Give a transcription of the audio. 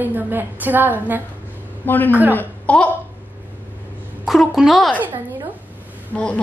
の目違うよね。マリの目。あ、黒くない。何色？